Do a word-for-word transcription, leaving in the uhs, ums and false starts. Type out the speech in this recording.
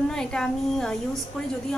এটা আমি ইউজ করি। যদিও।